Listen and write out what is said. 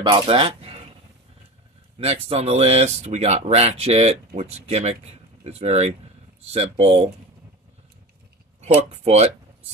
About that. Next on the list, we got Ratchet, which gimmick is very simple. Hookfoot.